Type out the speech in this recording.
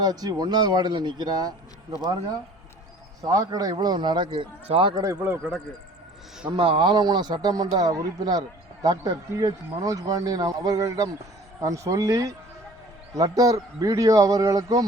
ஆச்சு 1வது வார்டில் நிற்கிறேன். இங்கே பாருங்கள், சாக்கடை இவ்வளோ நடக்கு, சாக்கடை இவ்வளோ கிடக்கு. நம்ம ஆலங்குளம் சட்டமன்ற உறுப்பினர் doctor TH Manoj Pandian அவர்களிடம் நான் சொல்லி லெட்டர் பிடிஓ அவர்களுக்கும்.